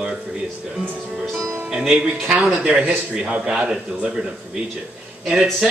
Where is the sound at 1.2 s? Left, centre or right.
Centre.